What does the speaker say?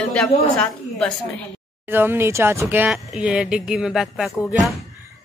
मिलते हैं आपको साथ बस में। तो हम नीचे आ चुके हैं, ये डिग्गी में बैकपैक हो गया।